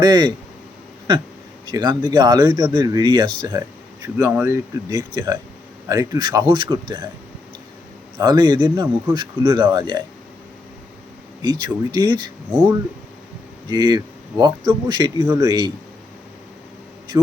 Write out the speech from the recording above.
সেখান থেকে আলোয় তাদের বেরিয়ে আসতে হয়। শুধু আমাদের একটু দেখতে হয় আর একটু সাহস করতে হয়, তাহলে এদের না মুখোশ খুলে দেওয়া যায়। এই ছবিটির মূল যে বক্তব্য সেটি হলো এই।